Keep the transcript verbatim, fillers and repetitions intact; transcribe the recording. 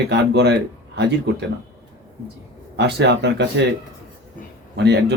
কাঠগড়ায় হাজির করতে না। জি। আসছে আপনার কাছে, মানে একজন।